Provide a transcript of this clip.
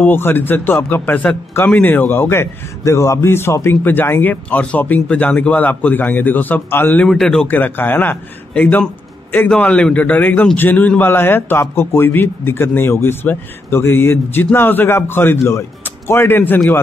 वो खरीद सकते हो, आपका पैसा कम ही नहीं होगा। ओके, देखो अभी शॉपिंग पे जाएंगे और शॉपिंग पे जाने के बाद आपको दिखाएंगे। देखो सब अनलिमिटेड होके रखा है ना, एकदम एकदम अनलिमिटेड और एकदम जेन्युइन वाला है, तो आपको कोई भी दिक्कत नहीं होगी इसमें। तो ये जितना हो सके आप खरीद लो भाई, कोई टेंशन की बात।